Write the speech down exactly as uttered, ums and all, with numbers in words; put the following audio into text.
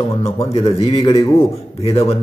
ಹೊಂದಿದ ಜೀವಿಗಳಿಗೂ ಭೇದವನ್ನೇ.